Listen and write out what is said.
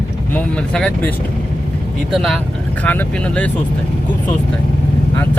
मुंबईमध्ये सगळ्यात बेस्ट. इथं ना खाणं पिणं लय स्वस्त आहे, खूप स्वस्त आहे आणि.